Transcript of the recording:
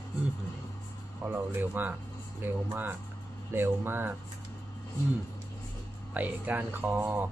เพราะเราเร็วมาก เร็วมาก เร็วมาก เตะก้านคอ